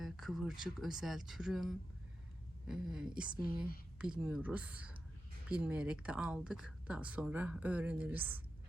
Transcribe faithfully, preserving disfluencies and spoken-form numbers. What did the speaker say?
Kıvırcık özel türüm. E, ismini bilmiyoruz. Bilmeyerek de aldık. Daha sonra öğreniriz.